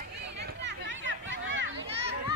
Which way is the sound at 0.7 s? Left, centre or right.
Right.